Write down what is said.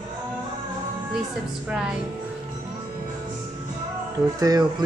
Please subscribe. Doroteo, please.